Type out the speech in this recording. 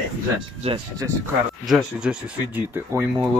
Джесі, Джесі, Джесі, Кар. Джесі, Джесі, сидіти. Ой, моло.